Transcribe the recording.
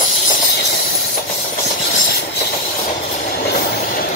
(no speech)